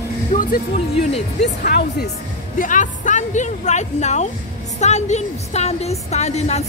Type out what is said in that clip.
Beautiful unit. These houses, they are standing right now, standing, standing, standing, and